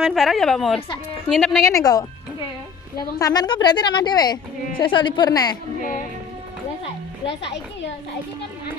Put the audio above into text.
Sampean bareng ya, Mbak Mur? Nginep ning kene kok. Nggih. Sampean kok berarti ramah dhewe? Sesuk libur neh. Nggih. Lah saiki ya saiki kan.